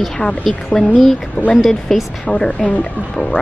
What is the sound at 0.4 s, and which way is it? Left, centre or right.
Speech, centre.